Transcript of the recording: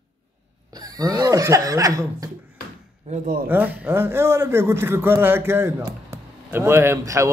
ايوا تعاونهم. ها ايوا أنا قلت لك لو كان راها كاينه. المهم بحاول.